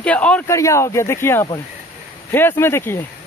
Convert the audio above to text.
के और करिया हो गया। देखिए यहाँ पर फेस में देखिए।